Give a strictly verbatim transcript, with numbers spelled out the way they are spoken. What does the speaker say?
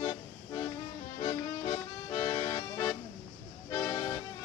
(no speech)